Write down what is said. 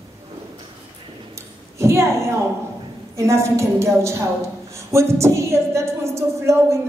Here I am, an African girl child, with tears that won't stop flowing.